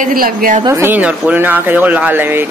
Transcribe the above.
लग गया था। नींद और पूरी ना आंखें देखो लाल है मेरी।